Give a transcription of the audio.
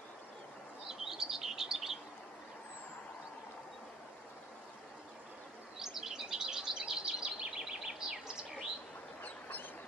(no speech)